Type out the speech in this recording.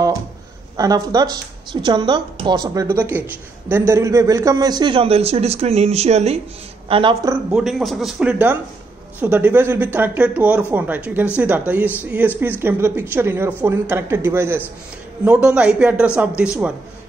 And after that, switch on the power supply to the cage. Then there will be a welcome message on the LCD screen initially, and after booting was successfully done, so the device will be connected to our phone, right? You can see that the ESPs came to the picture in your phone in connected devices. Note down the IP address of this one.